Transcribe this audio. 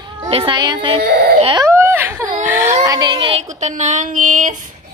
Udah sayang, sayang. Adeknya ikutan nangis.